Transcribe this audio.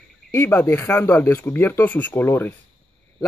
Iba dejando al descubierto sus colores.